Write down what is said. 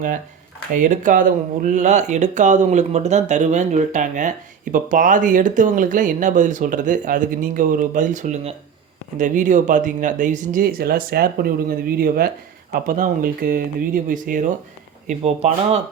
எடுக்காதவங்க ஃபுல்லாக எடுக்காதவங்களுக்கு மட்டும்தான் தருவேன்னு சொல்லிட்டாங்க. இப்போ பாதி எடுத்தவங்களுக்குலாம் என்ன பதில் சொல்கிறது? அதுக்கு நீங்கள் ஒரு பதில் சொல்லுங்கள். இந்த வீடியோ பார்த்தீங்கன்னா தயவு செஞ்சு எல்லாம் ஷேர் பண்ணி விடுங்க இந்த வீடியோவை. அப்போ தான் உங்களுக்கு இந்த வீடியோ போய் சேரும். இப்போது பணம்.